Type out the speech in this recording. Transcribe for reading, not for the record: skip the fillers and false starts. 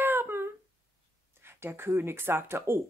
Der König sagte: Oh,